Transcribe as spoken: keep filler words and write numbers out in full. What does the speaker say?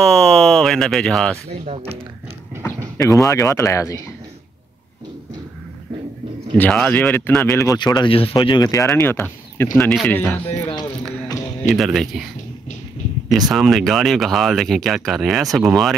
वेंदा पे जहाज ये घुमा के वत लाया सी। जहाज व्यूअर इतना बिल्कुल छोटा सा, जैसे फौजियों का तैयारा नहीं होता, इतना नीचे नहीं था। इधर देखिए, ये सामने गाड़ियों का हाल देखें क्या कर रहे हैं, ऐसे घुमा रहे।